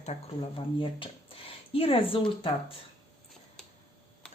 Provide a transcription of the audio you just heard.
Królowa Mieczy. I rezultat.